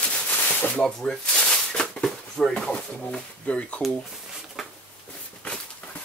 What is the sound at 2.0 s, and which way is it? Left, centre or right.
Speech, centre.